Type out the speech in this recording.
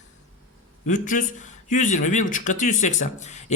300, 120 1,5 katı 180.